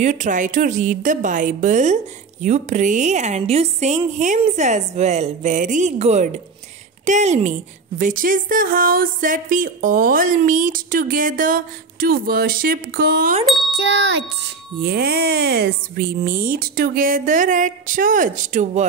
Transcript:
You try to read the Bible, you pray and you sing hymns as well. Very good. Tell me, which is the house that we all meet together to worship God? Church. Yes, we meet together at church to worship.